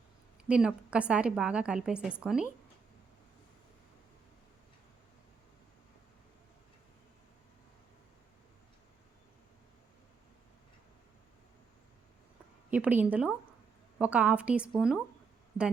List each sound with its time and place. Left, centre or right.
0.4 s a woman's voice: centre
12.7 s a woman's voice: centre